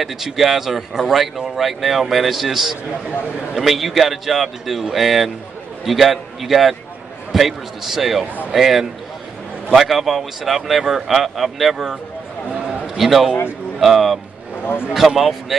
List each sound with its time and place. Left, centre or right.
0.0 s a man's voice: centre
14.6 s a man's voice: left
15.0 s speech: centre